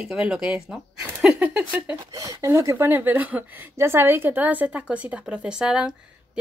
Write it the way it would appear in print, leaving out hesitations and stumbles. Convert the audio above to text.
Hay que ver lo que es, ¿no? Es lo que pone, pero ya sabéis que todas estas cositas procesadas.